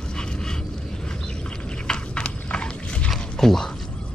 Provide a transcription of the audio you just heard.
Allah.